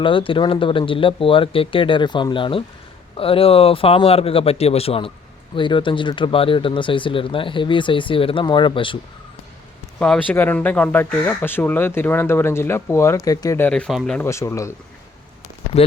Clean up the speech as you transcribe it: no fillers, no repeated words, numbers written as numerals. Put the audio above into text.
ഉള്ളത് തിരുവനന്തപുരം ജില്ല Poovar KK diary ഫാമിലാണ്. ഒരു ഫാമുകാർക്കൊക്കെ പറ്റിയ പശുവാണ്. അപ്പോൾ 25 ലിറ്റർ പാല് കിട്ടുന്ന സൈസിൽ വരുന്ന ഹെവി സൈസിൽ വരുന്ന മോഴ പശു. അപ്പോൾ ആവശ്യക്കാരുണ്ടെങ്കിൽ കോൺടാക്ട് ചെയ്യുക. പശു ഉള്ളത് തിരുവനന്തപുരം ജില്ല പൂവാർ KK diary ഫാമിലാണ് പശു ഉള്ളത്.